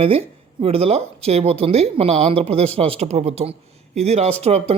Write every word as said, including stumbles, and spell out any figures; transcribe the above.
అనేది విడుదల చేయబోతుంది మన ఆంధ్రప్రదేశ్ రాష్ట్ర ప్రభుత్వం. ఇది రాష్ట్ర వ్యాప్తంగా.